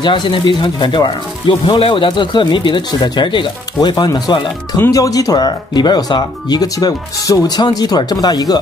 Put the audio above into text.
家现在冰箱全这玩意儿，有朋友来我家做客，没别的吃的，全是这个。我也帮你们算了，藤椒鸡腿里边有仨，一个7块5，手枪鸡腿这么大一个。